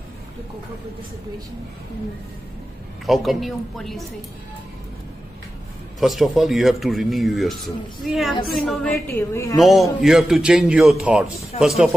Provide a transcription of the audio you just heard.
To cope up with the situation. How come? The new policy. First of all, you have to renew yourself. We have to innovative. We have No, you have to change your thoughts. First of